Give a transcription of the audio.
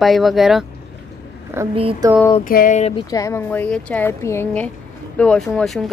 वगैरह। अभी तो खैर अभी चाय मंगवाई है, चाय पियेंगे, फिर वॉशरूम।